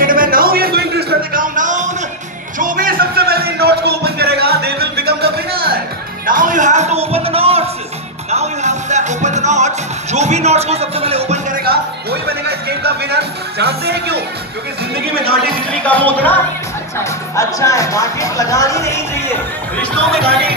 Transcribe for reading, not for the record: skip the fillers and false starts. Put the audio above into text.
Now we are going to start the countdown. जो भी सबसे पहले इन नॉट्स को ओपन करेगा, they will become the winner. Now you have to open the knots. Now you have to open the knots. जो भी knots को सबसे पहले ओपन करेगा वही बनेगा इस गेम का विनर। जानते हैं क्यों? क्योंकि जिंदगी में गांठें जितनी कम हो उतना अच्छा है। गांठें लगानी नहीं चाहिए, रिश्तों में गांठें।